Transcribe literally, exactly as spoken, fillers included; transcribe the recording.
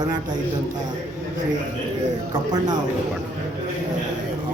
ಒಡನಾಟ ಇದ್ದಂಥ ಶ್ರೀ ಕಪ್ಪಣ್ಣ ಅವರು.